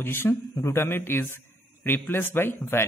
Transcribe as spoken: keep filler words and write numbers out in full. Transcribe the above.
Position, glutamate is replaced by valine.